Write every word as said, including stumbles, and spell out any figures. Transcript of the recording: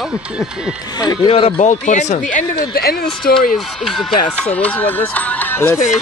You are a bold person. The end, the end of the, the end of the story is, is the best. So let's let's, Let's finish.